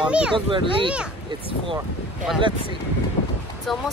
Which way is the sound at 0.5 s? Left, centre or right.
Centre.